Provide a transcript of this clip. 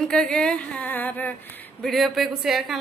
ᱤᱱᱠᱟᱹ ᱜᱮ, ᱟᱨ ᱵᱷᱤᱰᱤᱭᱳ ᱯᱮ ᱠᱩᱥᱤᱭᱟᱜ ᱠᱷᱟᱱ